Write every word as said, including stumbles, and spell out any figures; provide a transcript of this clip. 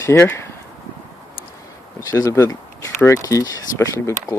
Here, which is a bit tricky, especially with